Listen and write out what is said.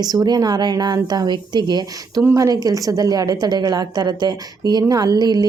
ಸೂರ್ಯನಾರಾಯಣ ಅಂತ ವ್ಯಕ್ತಿಗೆ ತುಂಬಾ ಕೆಲಸದಲ್ಲಿ ಅಡೆತಡೆಗಳಾಗ್ತಾ ಇರುತ್ತೆ. ಇನ್ನು ಅಲ್ಲಿ ಇಲ್ಲಿ.